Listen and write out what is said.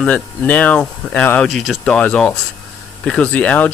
That now our algae just dies off because the algae.